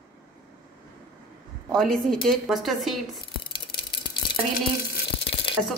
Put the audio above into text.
Oil is heated. Mustard seeds, curry leaves,